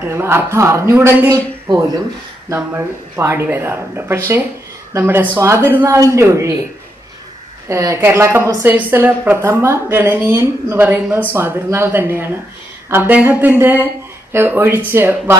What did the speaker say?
അർത്ഥം അറിഞ്ഞുകൂടെങ്കിൽ പോലും നമ്മൾ പാടി വരാറുണ്ട്. പക്ഷേ നമ്മുടെ സ്വാതിരുനാളിന്റെ ഒഴികെ കേരള കമ്പോസേഴ്സിലെ പ്രഥമ ഗണനീയൻ എന്ന് പറയുന്നത് സ്വാതിരുനാൾ തന്നെയാണ്. അദ്ദേഹത്തിന്റെ ഒഴിച്ച്.